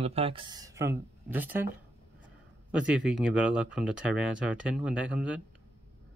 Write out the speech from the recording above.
The packs from this tin. Let's see if we can get better luck from the Tyranitar tin when that comes in.